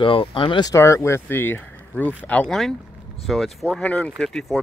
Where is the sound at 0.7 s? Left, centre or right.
Left.